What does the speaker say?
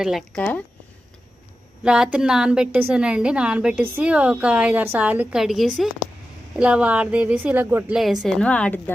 లెక్క. రాత్రి నానబెట్టేసానండి. నానబెట్టేసి ఒక 5-6 సార్లు కడిగేసి ఇలా వాడదేవేసి ఇలా గుడ్డలో వేసాను. ఆడిద్దాం.